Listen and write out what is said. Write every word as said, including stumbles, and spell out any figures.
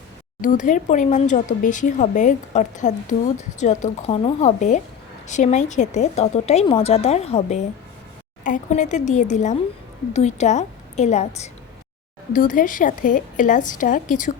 দুধের পরিমাণ যত বেশি হবে, অর্থাৎ দুধ যত ঘন হবে, সেমাই খেতে ততটাই মজাদার হবে। এখন এতে দিয়ে দিলাম দুইটা এলাচ। দুধের সাথে এলাচটা কিছু।